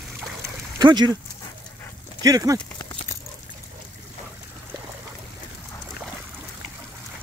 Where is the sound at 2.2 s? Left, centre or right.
Right.